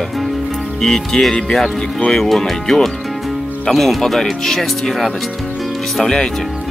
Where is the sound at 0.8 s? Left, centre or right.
Centre.